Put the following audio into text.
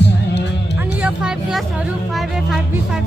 अनि यो 5 क्लासहरू 5A 5B 5।